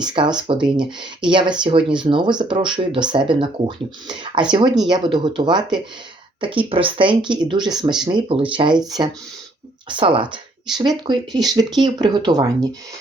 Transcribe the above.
Сільська господиня. І я вас сьогодні знову запрошую до себе на кухню. А сьогодні я буду готувати такий простенький і дуже смачний, получається, салат. І швидкий у приготуванні.